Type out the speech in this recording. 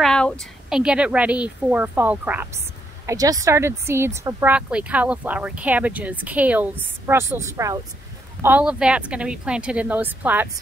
Out and get it ready for fall crops. I just started seeds for broccoli, cauliflower, cabbages, kales, Brussels sprouts. All of that's going to be planted in those plots.